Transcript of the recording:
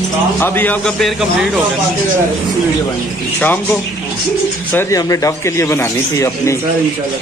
अभी आपका पेड़ कंप्लीट हो गया शाम को। सर जी हमने डब के लिए बनानी थी अपनी। सर।